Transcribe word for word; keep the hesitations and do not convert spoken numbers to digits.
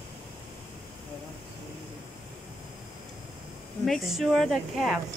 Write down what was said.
Make sure the cap.